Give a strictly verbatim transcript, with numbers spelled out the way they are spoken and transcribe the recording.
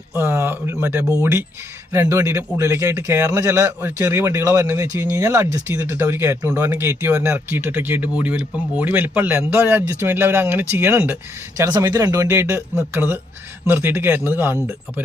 ആ, മറ്റേ ബോഡി രണ്ട് വണ്ടിയുടെ ഉള്ളിലേക്കായിട്ട് കയറുന്ന ചില ചെറിയ വണ്ടികളെ വരുന്നതെന്ന് വെച്ച് കഴിഞ്ഞ് കഴിഞ്ഞാൽ അഡ്ജസ്റ്റ് ചെയ്തിട്ടിട്ട് അവർ കയറ്റുന്നുണ്ട്. ഒരെണ്ണം കയറ്റി ഒരെണ്ണം ഇറക്കിയിട്ടിട്ടൊക്കെ ആയിട്ട് ബോഡി വലിപ്പം ബോഡി വലിപ്പമല്ല, എന്തോ ഒരു അഡ്ജസ്റ്റ്മെൻറ്റിൽ അവർ അങ്ങനെ ചെയ്യണുണ്ട്. ചില സമയത്ത് രണ്ട് വണ്ടിയായിട്ട് നിൽക്കണത് നിർത്തിയിട്ട് കയറ്റുന്നത് കാണുന്നുണ്ട്. അപ്പോൾ.